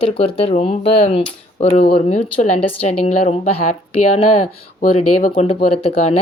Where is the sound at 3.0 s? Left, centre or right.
Left.